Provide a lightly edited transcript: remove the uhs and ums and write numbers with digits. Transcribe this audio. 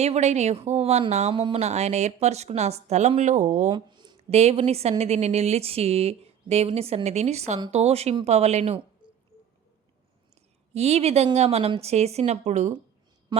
దేవుడైన యెహోవా నామమున ఆయన ఏర్పరచుకున్న ఆ స్థలంలో దేవుని సన్నిధిని నిలిచి దేవుని సన్నిధిని సంతోషింపవలెను. ఈ విధంగా మనం చేసినప్పుడు.